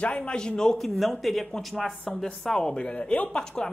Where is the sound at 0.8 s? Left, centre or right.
Centre.